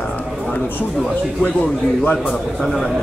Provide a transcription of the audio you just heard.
a lo suyo, a su juego individual para aportarle a la